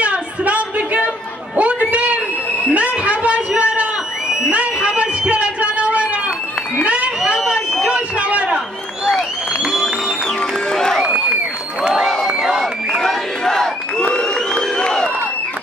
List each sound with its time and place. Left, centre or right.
0.0 s a sound: right
9.6 s music: centre
10.7 s crowd: centre
11.9 s crowd: centre
13.0 s crowd: centre